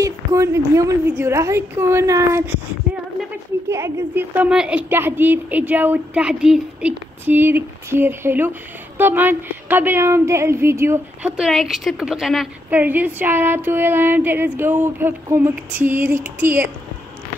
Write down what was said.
كيفكم؟ اليوم الفيديو راح يكون عن لعبة PK XD. طبعا التحديث اجا والتحديث كتير كتير حلو. طبعا قبل ما نبدأ الفيديو حطوا like، اشتركوا بالقناة، فعلوا جرس الإشعارات، ويلا نبدأ، let's go. بحبكم كتير كتير.